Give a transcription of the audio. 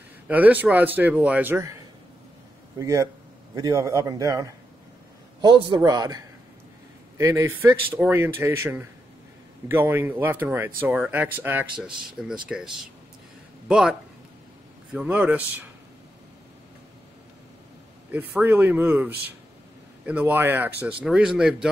Now this rod stabilizer, we get video of it up and down, holds the rod in a fixed orientation going left and right, so our x-axis in this case. But if you'll notice, it freely moves in the y-axis. And the reason they've